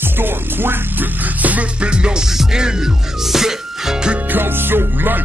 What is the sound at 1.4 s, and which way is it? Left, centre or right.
Music, right.